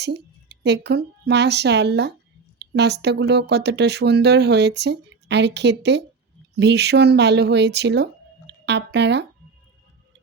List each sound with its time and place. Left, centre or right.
0.6 s speech: right